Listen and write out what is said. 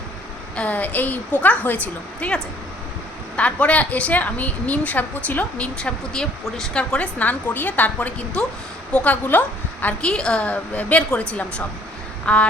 এই পোকা হয়েছিল, ঠিক আছে। তারপরে এসে আমি নিম শ্যাম্পু ছিল, নিম শ্যাম্পু দিয়ে পরিষ্কার করে স্নান করিয়ে তারপরে কিন্তু পোকাগুলো আর কি বের করেছিলাম সব। আর।